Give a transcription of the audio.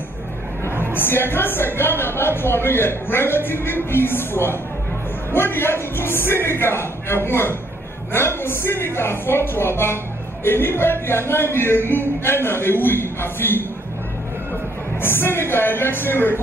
Sɛ yɛka sɛ Ghana abatoɔ no yɛ relatively peaceful a, wode atoto Senegal ɛho a, na ano Senegalfoɔ to aba, nnipa 42 ɛna ewui afi Senegal election.